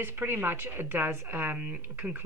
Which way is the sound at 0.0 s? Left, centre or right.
Right.